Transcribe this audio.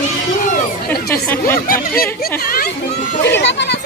Kita pa na.